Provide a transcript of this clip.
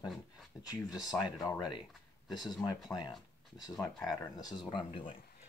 That you've decided already. This is my plan. This is my pattern. This is what I'm doing.